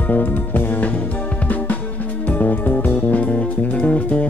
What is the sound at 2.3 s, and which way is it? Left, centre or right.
Music, left.